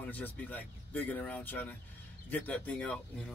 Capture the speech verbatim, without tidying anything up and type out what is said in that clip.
To just be like digging around trying to get that thing out, you know.